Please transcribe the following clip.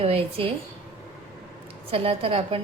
ठेवायचे. चला तर आपण.